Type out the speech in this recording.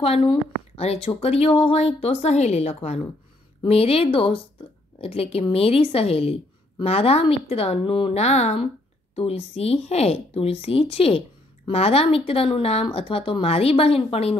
લખવાનું અને છોકરીઓ હોય તો સહેલી લખવાનું. મેરે દોસ્ત એટલે કે મેરી સહેલી. મારા મિત્રનું નામ તુલસી હૈ, તુલસી છે. મારા મિત્રનું નામ અથવા તો મારી બહેનપણીનું.